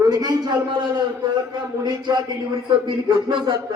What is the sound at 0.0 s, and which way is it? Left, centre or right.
A man's voice, right.